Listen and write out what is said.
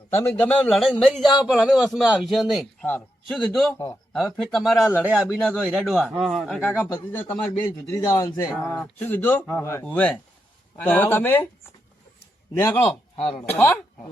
તમે ગમે એમ લડાઈ મરી જાઓ પણ અમે વસમાં આવી છે નહીં. સારું. શું કીધું? હા. હવે ફેર તમારા લડાઈ આવી ના જો હીરા ડોહા. હા, અને કાકા ભત્રીજા, તમારે બેન સુધરી જવાનું છે. શું કીધું? હવે તો હવે તમે નીકળો. સારું. હો.